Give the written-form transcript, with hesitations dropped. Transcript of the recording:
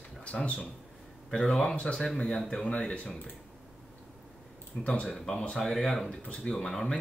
la Samsung, pero lo vamos a hacer mediante una dirección IP. Entonces vamos a agregar un dispositivo manualmente.